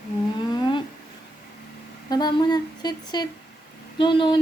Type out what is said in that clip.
Baba mo na. Sit, sit. No, no.